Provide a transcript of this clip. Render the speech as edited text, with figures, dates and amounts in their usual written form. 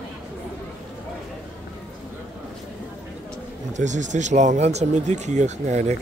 Und das ist die Schlange zum in die Kirchen rein.